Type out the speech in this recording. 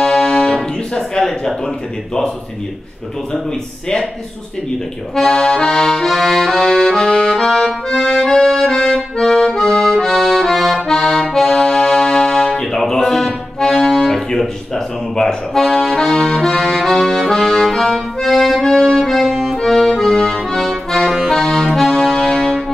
Então, isso é a escala diatônica de Dó sustenido. Eu estou usando os 7 sustenido aqui, ó. Que dá o Dó sustenido. Aqui, ó, digitação no baixo, ó.